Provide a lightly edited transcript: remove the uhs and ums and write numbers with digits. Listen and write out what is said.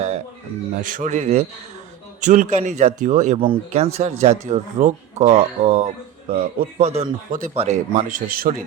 শরীরে চুলকানি জাতীয় এবং ক্যান্সার জাতীয় রোগ উৎপাদন হতে পারে মানুষের শরীরে।